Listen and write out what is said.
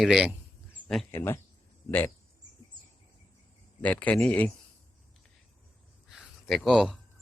แรง เห็นไหมแดด แดดแค่นี้เอง แต่ก็